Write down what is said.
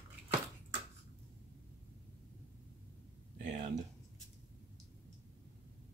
And